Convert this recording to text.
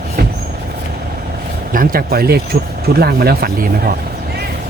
หลังจากปล่อยเลขชุดล่างมาแล้วฝันดีไหมพ่อ?